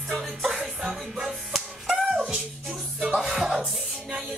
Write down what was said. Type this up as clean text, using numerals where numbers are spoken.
Ouch!